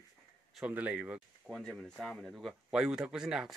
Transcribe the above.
ꯁꯣꯝꯗ ꯂꯩꯔꯤꯕ ꯀꯣꯟꯁꯦ ꯑꯃꯅ 100ꯅꯦ꯫ ꯑꯗꯨꯒ ꯋꯥꯌꯨ ꯊꯛꯄꯁꯤꯅ꯫